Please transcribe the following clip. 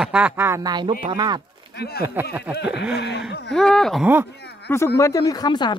นายนพมาศ อ๋อรู้สึกเหมือนจะมีคำสาป